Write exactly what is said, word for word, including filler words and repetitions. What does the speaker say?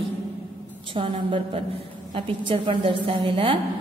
છ નંબર પર આ પિક્ચર પણ દર્શાવેલા.